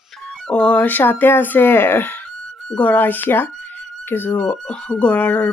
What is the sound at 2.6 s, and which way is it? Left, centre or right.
Speech, left.